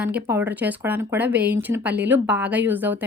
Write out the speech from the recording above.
Powder చేసుకోవడానికి కూడా వేయించిన పల్లీలు బాగా యూజ్ అవుతాయి.